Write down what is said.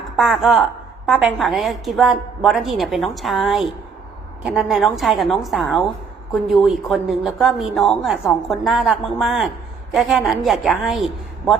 ป้าแปลงผักเนี่ยคิดว่าบอสนาทีเนี่ยเป็นน้องชาย แค่นั้นนะน้องชายกับน้องสาว คุณยูอีกคนนึงแล้วก็มีน้องอ่ะสองคนน่ารักมากๆก็แค่นั้นอยากจะให้บอส